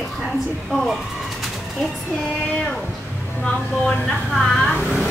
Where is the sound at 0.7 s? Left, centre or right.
Centre.